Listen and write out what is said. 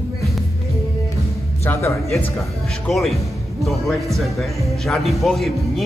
Přátelé, děcka, školy, tohle chcete, žádný pohyb, nic.